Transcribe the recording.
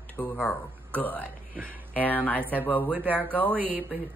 To her good. And I said, well, we better go eat.